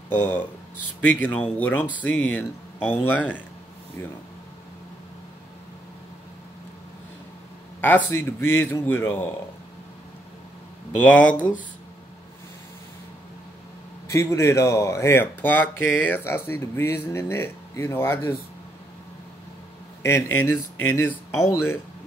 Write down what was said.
Speaking on what I'm seeing online, you know. I see the vision with bloggers, people that have podcasts. I see the vision in that. You know, I just and it's only